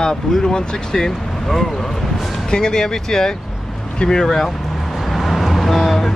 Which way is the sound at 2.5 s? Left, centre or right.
Centre.